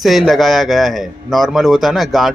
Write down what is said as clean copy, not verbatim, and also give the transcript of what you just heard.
से लगाया गया है। नॉर्मल होता ना गांठ।